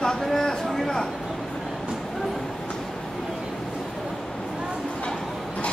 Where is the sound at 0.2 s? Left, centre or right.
Centre.